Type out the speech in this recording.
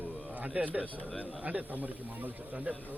అంటే తమరికి మామూలు చెప్తా అంటే.